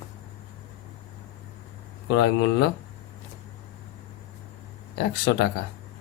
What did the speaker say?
ক্রয় মূল্য 100 টাকা।